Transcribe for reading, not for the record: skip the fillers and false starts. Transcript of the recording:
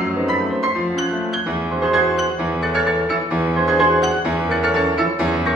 (no speech)